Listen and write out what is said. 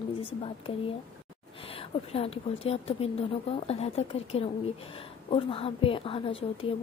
से बात करी है। और फिर आंटी बोलती है अब तो मैं इन दोनों को अलहदा करके रहूँगी। और वहाँ पे आना जो होती है।